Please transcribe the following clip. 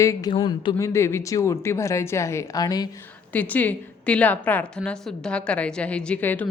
घेऊन तुम्ही देवीची ओटी भरायची आहे आणि तिला प्रार्थनासुद्धा करायची आहे. जी काही.